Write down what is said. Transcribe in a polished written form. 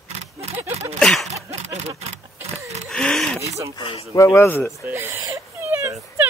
Need some frozen. What was it? Yes.